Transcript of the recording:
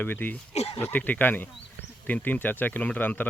विधी प्रत्येक ठिकाणी 3-3, 4-4 किलोमीटर अंतर.